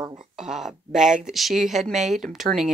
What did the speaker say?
Bag that she had made. I'm turning